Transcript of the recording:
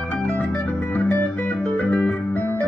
(no speech)